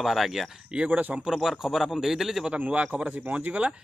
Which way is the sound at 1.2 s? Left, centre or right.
Centre.